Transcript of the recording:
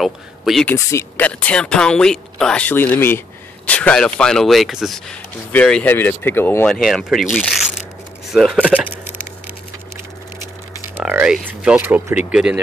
But you can see, got a 10-pound weight. Oh, actually, let me try to find a way because it's very heavy to pick up with one hand. I'm pretty weak. So, all right, it's Velcro pretty good in there.